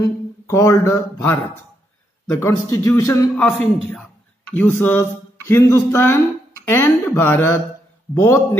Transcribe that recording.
Called Bharat. The Constitution of India uses Hindustan and Bharat, both.